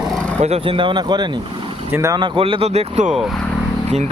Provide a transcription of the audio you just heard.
ওইসব চিন্তা ভাবনা করেনি। চিন্তা ভাবনা করলে তো দেখতো। চিন্তা।